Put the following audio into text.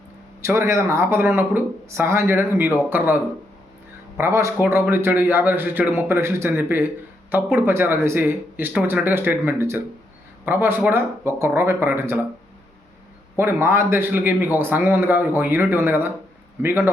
చివరికి ఏదైనా ఆపదలో ఉన్నప్పుడు సహాయం చేయడానికి మీరు ఒక్కరు రారు. ప్రభాస్ కోటి రూపాయలు ఇచ్చాడు, 50 లక్షలు ఇచ్చాడు, 30 లక్షలు ఇచ్చాడని చెప్పి తప్పుడు ప్రచారాలు చేసి ఇష్టం వచ్చినట్టుగా స్టేట్మెంట్ ఇచ్చారు. ప్రభాస్ కూడా ఒక్క రూపాయి ప్రకటించాల. పోనీ మా అధ్యక్షులకి మీకు ఒక సంఘం ఉంది కదా, ఒక యూనిట్ ఉంది కదా, మీకంటే.